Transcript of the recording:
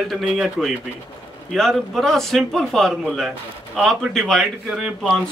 नहीं है कोई भी यार, बड़ा सिंपल फार्मूला है। आप डिवाइड करें 500।